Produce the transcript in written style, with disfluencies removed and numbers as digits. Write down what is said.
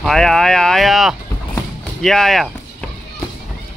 आया आया आया, ये आया।